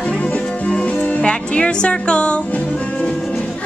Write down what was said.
Back to your circle.